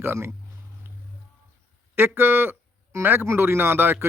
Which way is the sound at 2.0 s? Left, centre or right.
Right.